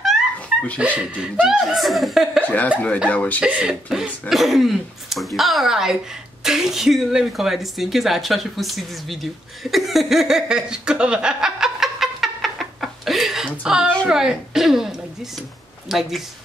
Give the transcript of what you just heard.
She has no idea what she's saying, please. Forgive. All right. Thank you. Let me cover this thing in case our church people see this video. Cover. All right. Like this. Like this.